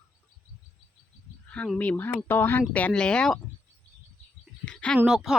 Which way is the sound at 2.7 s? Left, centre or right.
Centre.